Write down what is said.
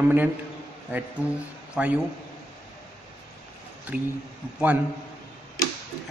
Determinant at 2 5 3 1.